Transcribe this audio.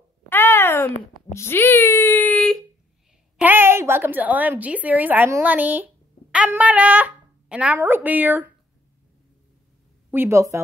OMG! Hey, welcome to OMG series. I'm Lunny. I'm Mara. And I'm Root Beer. We both fell.